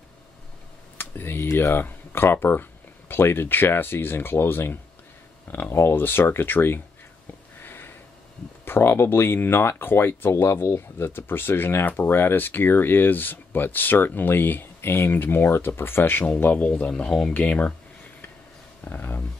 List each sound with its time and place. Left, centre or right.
0.9 s speech: left
7.5 s a sound: left
8.6 s speech: left; by 17.3 s centre
17.3 s speech: left
18.9 s speech: left